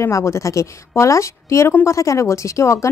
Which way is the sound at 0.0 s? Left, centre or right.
Left.